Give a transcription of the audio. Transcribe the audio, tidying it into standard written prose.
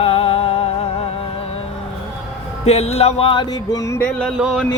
తెల్లవారి గుండెలలోని.